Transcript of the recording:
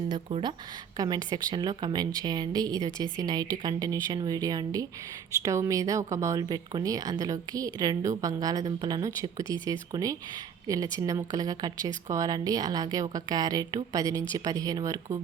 కూడా కమెంట్ సెక్షన్లో కమెంట్ చేయండి. ఇది వచ్చేసి night continuation video అండి. స్టవ్ మీద ఒక బౌల్ పెట్టుకుని అందులోకి 2 బంగాళదుంపలను చెక్కు తీసేసుకుని ఇలా చిన్న ముక్కలుగా కట్ చేసుకోవాలండి. అలాగే ఒక క్యారెట్ 10 నుంచి 15 వరకు.